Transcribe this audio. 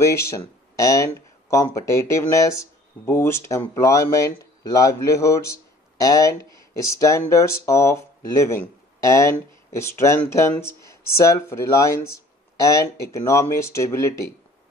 Innovation and competitiveness, boost employment, livelihoods, and standards of living, and strengthens self-reliance and economic stability.